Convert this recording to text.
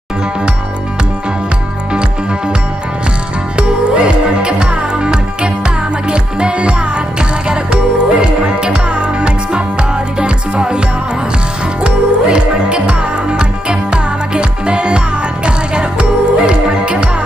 Ooh, ma che va, ma che va, ma che bella. Gotta get a ooh, ma che va, makes my body dance for ya. Ooh, ma che va, ma che va, ma che bella. Gotta get a ooh, ma che va.